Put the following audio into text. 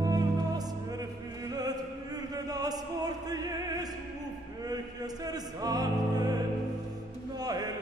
Das erfüllet würde das Wort Jesu, welches er sagte, da er